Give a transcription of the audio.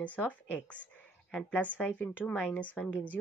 Of x, and plus 5 into minus 1 gives you